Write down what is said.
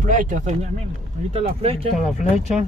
Flecha, señor, miren, ahí está la flecha. Ahí está la flecha.